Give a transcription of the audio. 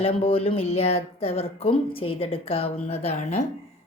പോലും ഇല്ലാത്തവർക്കും ചെയ്തെടുക്കാവുന്നതാണ്.